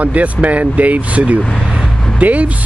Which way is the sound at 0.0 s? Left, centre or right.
Right.